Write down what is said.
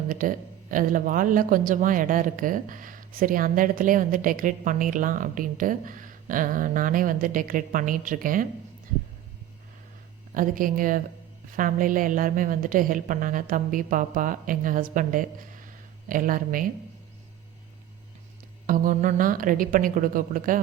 வந்துட்டு அதில் வாலில் கொஞ்சமாக இடம் இருக்குது. சரி, அந்த இடத்துலே வந்து டெக்கரேட் பண்ணிடலாம் அப்படின்ட்டு நானே வந்து டெக்கரேட் பண்ணிகிட்ருக்கேன். அதுக்கு எங்கள் ஃபேமிலியில் எல்லாருமே வந்துட்டு ஹெல்ப் பண்ணாங்க. தம்பி, பாப்பா, எங்கள் ஹஸ்பண்டு எல்லாருமே. அவங்க ஒன்று ஒன்றா ரெடி பண்ணி கொடுக்க கொடுக்க.